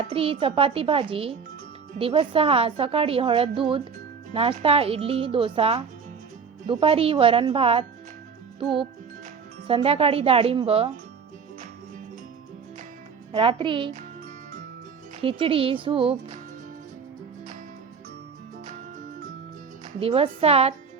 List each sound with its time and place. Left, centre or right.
0.0 s a woman's voice: right
13.3 s a woman's voice: centre
15.2 s a woman's voice: centre
20.0 s a woman's voice: right